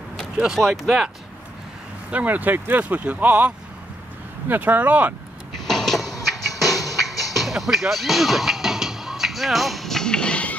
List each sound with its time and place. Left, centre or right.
0.6 s speech: centre
2.0 s speech: right
5.7 s music: centre; by 10.6 s left